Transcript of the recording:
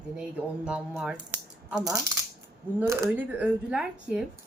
Neydi ondan var. Ama bunları öyle bir övdüler ki.